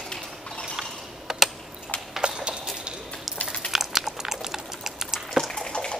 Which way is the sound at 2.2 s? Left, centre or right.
Right.